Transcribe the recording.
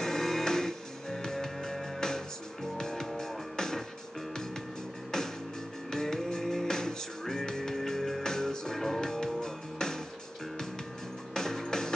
Weakness more. Nature is a whore.